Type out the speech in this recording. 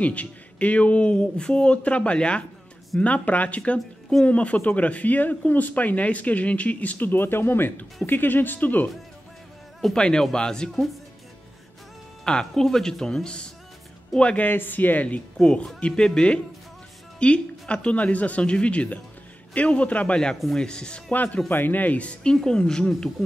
Seguinte, eu vou trabalhar na prática com uma fotografia com os painéis que a gente estudou até o momento. O que que a gente estudou? O painel básico, a curva de tons, o HSL cor IPB e a tonalização dividida. Eu vou trabalhar com esses quatro painéis em conjunto com